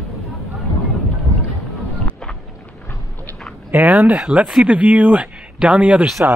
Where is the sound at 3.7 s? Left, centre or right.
Right.